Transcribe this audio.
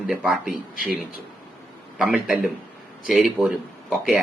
Party ക്ഷീണിച്ചു. തമ്മിൽ തല്ലും ചേരിപ്പോരും ഒക്കെ.